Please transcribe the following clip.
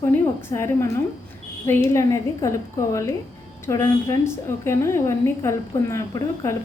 ఒకసారి మనం రొయ్యలు అనేది కలుపుకోవాలి. చూడండి ఫ్రెండ్స్, ఓకేనా? ఇవన్నీ కలుపుకున్నప్పుడు.